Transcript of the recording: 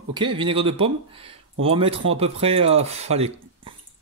Ok, vinaigre de pomme. On va en mettre à peu près, allez,